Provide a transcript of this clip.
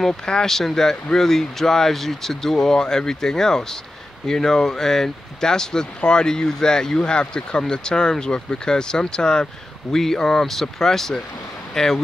Passion that really drives you to do everything else, you know, and that's the part of you that you have to come to terms with, because sometimes we suppress it and